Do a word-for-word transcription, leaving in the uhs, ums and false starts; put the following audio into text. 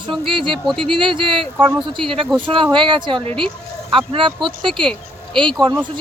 সঙ্গে যে প্রতিদিনের যে কর্মসূচি যেটা ঘোষণা হয়ে গেছে অলরেডি, আপনারা প্রত্যেকে এই কর্মসূচি।